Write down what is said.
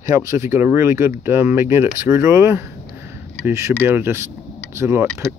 Helps if you've got a really good magnetic screwdriver. You should be able to just sort of like pick